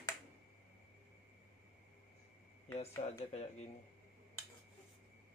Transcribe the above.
Biasa aja kayak gini.